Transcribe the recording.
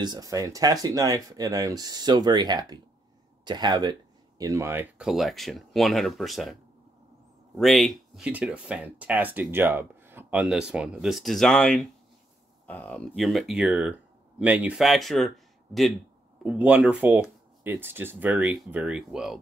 Is a fantastic knife, and I am so very happy to have it in my collection. 100%. Ray, you did a fantastic job on this one. This design, your manufacturer did wonderful. It's just very, very well.